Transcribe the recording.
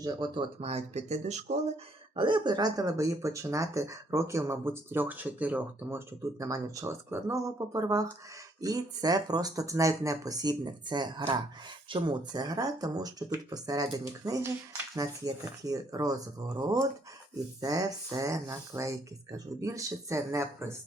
Вже от-от мають піти до школи, але я би радила би її починати років, мабуть, з 3-4, тому що тут немає нічого складного попервах. І це просто, це навіть не посібник, це гра. Чому це гра? Тому що тут посередині книги у нас є такий розворот, і це все наклейки. Скажу більше, це не прості.